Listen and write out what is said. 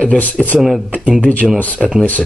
It's an indigenous ethnicity.